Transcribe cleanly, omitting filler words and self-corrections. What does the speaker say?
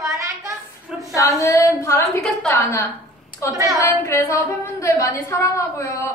나는 바람 피고 싶지 않아. 어쨌든 그래서 팬분들 많이 사랑하고요.